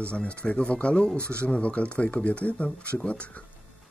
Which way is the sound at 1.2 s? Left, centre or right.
Right.